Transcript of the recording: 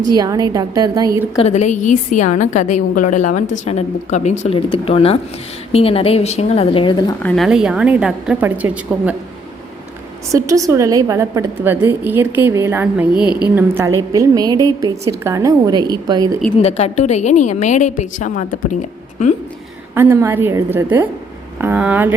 யானை டாக்டர் தான் இருக்கிறதுல ஈஸியான கதை உங்களோட 11th standard book அப்படின்னு சொல்லி எடுத்துக்கிட்டோன்னா நீங்கள் நிறைய விஷயங்கள் அதில் எழுதலாம். அதனால் யானை டாக்டரை படித்து வச்சுக்கோங்க. சுற்றுச்சூழலை வளப்படுத்துவது இயற்கை வேளாண்மையே என்னும் தலைப்பில் மேடை பேச்சிற்கான உரை. இப்போ இந்த கட்டுரையை நீங்கள் மேடை பேச்சாக மாற்ற போகிறீங்க. அந்த மாதிரி எழுதுறது. ஆல்ரெடி.